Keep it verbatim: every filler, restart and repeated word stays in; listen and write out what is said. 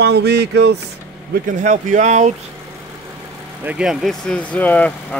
Vehicles, we can help you out. Again, this is uh,